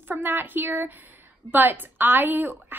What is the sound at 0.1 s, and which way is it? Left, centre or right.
A woman's voice, right.